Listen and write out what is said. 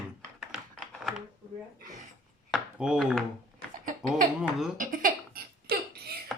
Oo. O olmadı.